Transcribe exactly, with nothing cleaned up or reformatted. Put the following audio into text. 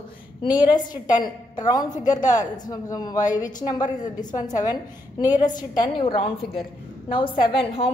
Nearest ten, round figure the which number is this one? Seven. Nearest ten, you round figure. Now seven, how